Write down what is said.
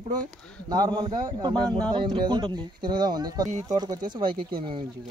ఇప్పుడు నార్మల్గా తిరుగుతుంది. తిరుగుదా ఉంది. ఈ తోటకు వచ్చేసి వైకేకి ఏమేమి యూజ్?